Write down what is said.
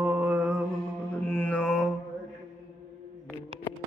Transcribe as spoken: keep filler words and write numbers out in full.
No.